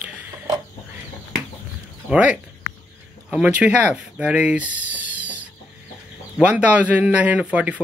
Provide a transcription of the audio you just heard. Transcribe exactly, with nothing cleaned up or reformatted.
All right, how much we have? That is one thousand nine hundred forty-four.